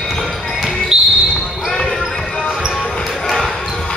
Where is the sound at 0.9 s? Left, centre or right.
Right.